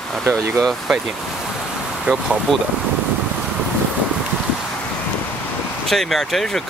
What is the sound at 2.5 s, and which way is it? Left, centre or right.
Speech, centre.